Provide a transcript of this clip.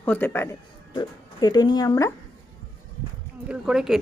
হতে পারে। তো কেটে নিয়ে আমরা অ্যাঙ্গেল করে কেটে।